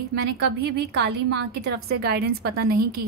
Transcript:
मैंने कभी भी काली माँ की तरफ से गाइडेंस पता नहीं की।